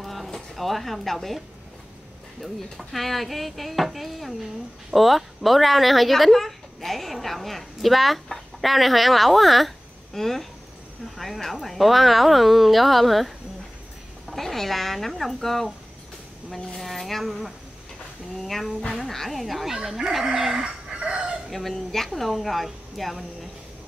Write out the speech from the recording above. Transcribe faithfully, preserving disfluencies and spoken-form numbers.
Ủa không, đầu bếp. Đủ gì? Hai ơi, cái cái cái um... Ủa, bộ rau này hồi chưa tính? Để em trồng nha. Chị ba, rau này hồi ăn lẩu á hả? Ừ. Hồi ăn lẩu vậy. Ủa ăn lẩu là rau thơm hả? Ừ. Cái này là nấm đông cô. Mình ngâm mình ngâm cho nó nở ra rồi. Cái này là nấm đông nha. Rồi mình dắt luôn rồi. Giờ mình.